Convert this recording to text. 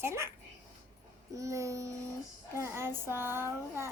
ชนะ หนึ่งกับสองกับ